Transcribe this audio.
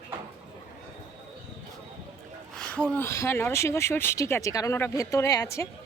হ্যাঁ, নরসিংহ সুইটস ঠিক আছে, কারণ ওরা ভেতরে আছে।